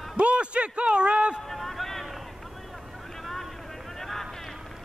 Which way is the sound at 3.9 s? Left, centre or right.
Centre.